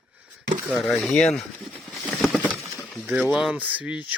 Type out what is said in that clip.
Караген. Делан Свіч.